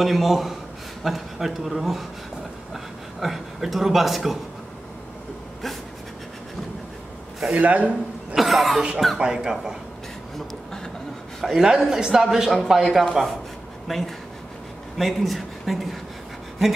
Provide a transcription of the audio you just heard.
Geronimo at Arturo Basco. Kailan na-establish ang Pi Kappa? Ano po? Kailan na-establish ang Pi Kappa? 19, 19,